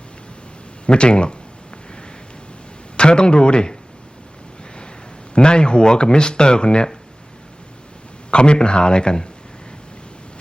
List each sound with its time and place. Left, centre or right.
0.9 s speech: left
3.0 s speech: left
5.3 s speech: left
8.3 s speech: left